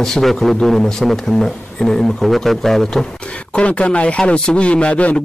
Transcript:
Sidoo kale doonaynaa sanadkanna inay imika uga qayb qaadato. Kulankan ay xalay isugu yimaadeen.